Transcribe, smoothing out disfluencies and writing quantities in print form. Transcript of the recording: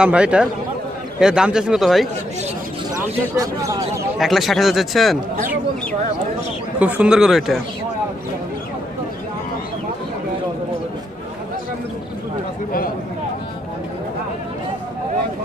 দাম ভাই এটা, এর দাম চাচ্ছেন কত ভাই? 1,60,000 চাচ্ছেন। খুব সুন্দর করে এটা।